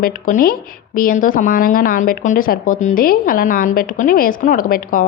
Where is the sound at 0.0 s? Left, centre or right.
Left.